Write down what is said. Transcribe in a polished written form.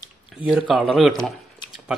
ഈ ഒരു കളറ് കിട്ടണം.